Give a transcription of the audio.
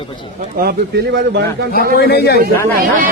હા, પેલી બાજુ બાંધકામ ચાલે. કોઈ નહીં જાય.